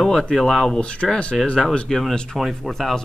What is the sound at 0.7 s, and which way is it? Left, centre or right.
Speech, left.